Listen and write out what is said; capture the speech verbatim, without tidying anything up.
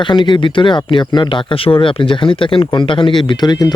খানিকের ভিতরে আপনি আপনার ঢাকা শহরে আপনি যেখানেই থাকেন, ঘন্টাখানিকের ভিতরে কিন্তু।